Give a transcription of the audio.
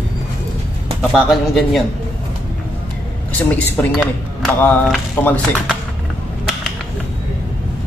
Tapakan yung ganyan. Kasi may spring yan eh. Baka tumalsik.